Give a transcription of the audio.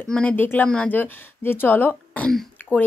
মানে দেখলাম না যে চলো করে।